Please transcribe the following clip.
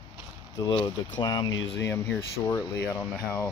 The clown museum here shortly. I don't know how